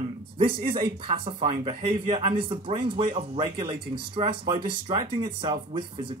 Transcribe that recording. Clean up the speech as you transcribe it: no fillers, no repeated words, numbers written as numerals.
This is a pacifying behavior and is the brain's way of regulating stress by distracting itself with physical